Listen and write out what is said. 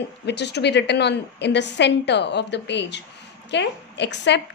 which is to be written on in the center of the page. Okay, except